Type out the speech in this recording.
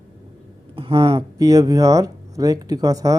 হ্যাঁ প্রিয় ভিউয়ার, আরেকটি কথা।